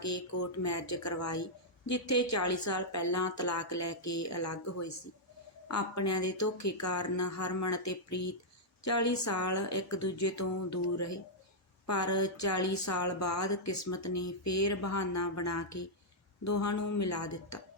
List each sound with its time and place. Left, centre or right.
0.0 s speech: left